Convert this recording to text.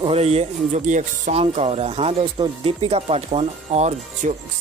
हो रही है, जो कि एक सॉन्ग का हो रहा है। हाँ दोस्तों, दीपिका पादुकोण और जो।